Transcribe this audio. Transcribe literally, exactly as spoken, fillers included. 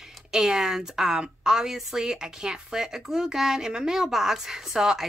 And um, obviously I can't fit a glue gun in my mailbox, so I